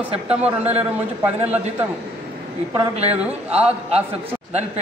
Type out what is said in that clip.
September 2020 నుంచి 10 నెలల జీతం ఇప్పటివరకు లేదు. దాన్ని.